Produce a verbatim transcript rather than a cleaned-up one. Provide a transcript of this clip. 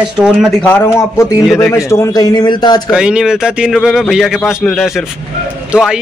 Stone में दिखा रहा हूँ आपको, तीन रुपए में स्टोन कहीं नहीं मिलता आजकल, कहीं नहीं मिलता, तीन रुपए में भैया के पास मिल रहा है सिर्फ। तो आइए।